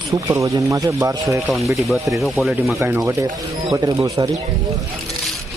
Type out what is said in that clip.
Super વજનમાં છે. 1251 BT 3200. ક્વોલિટીમાં કાંઈ ન ઘટે, પતરે બહુ સારી.